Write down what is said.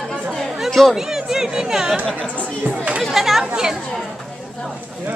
Jordan. Dear Nina. Where's the napkin?